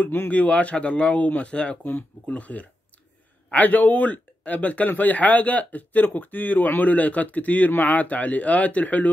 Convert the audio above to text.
منجي، وأسعد الله مساءكم بكل خير. عايز أقول بتكلم في اي حاجة، اشتركوا كتير واعملوا لايكات كتير مع تعليقات الحلوة.